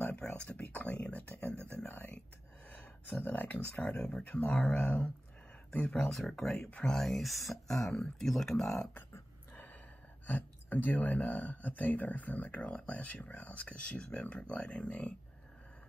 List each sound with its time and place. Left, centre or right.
0.0 s a sound: centre
4.0 s speech: left; by 8.8 s centre
10.2 s speech: left